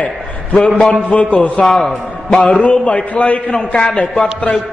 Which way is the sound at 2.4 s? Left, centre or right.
Left.